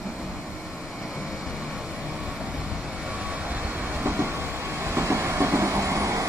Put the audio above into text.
(no speech)